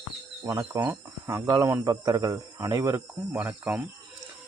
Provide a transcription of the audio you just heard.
வணக்கம். அங்காளம்மன் பக்தர்கள் அனைவருக்கும் வணக்கம்.